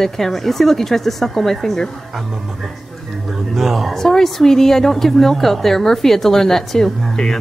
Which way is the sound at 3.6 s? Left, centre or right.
Centre.